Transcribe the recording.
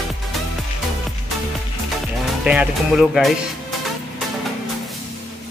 Ayan, hintayin natin kumulo guys.